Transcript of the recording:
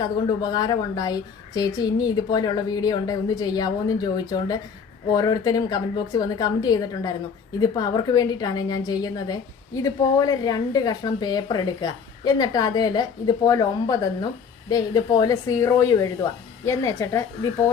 അതുകൊണ്ട് ഉപകാരമുണ്ടായി. ചേച്ചി ഇനി ഇതുപോലെയുള്ള വീഡിയോ ഉണ്ടെങ്കിൽ ഒന്ന് ചെയ്യാവോ എന്നും ചോദിച്ചുകൊണ്ട് ഓരോരുത്തരും കമൻറ്റ് ബോക്സിൽ വന്ന് കമൻറ്റ് ചെയ്തിട്ടുണ്ടായിരുന്നു. ഇതിപ്പോൾ അവർക്ക് വേണ്ടിയിട്ടാണ് ഞാൻ ചെയ്യുന്നത്. ഇതുപോലെ രണ്ട് കഷ്ണം പേപ്പർ എടുക്കുക. എന്നിട്ട് അതിൽ ഇതുപോലെ 9 എന്നും ദേ ഇതുപോലെ 0യും എഴുതുക. എന്ന് വെച്ചിട്ട് ഇതുപോലെ.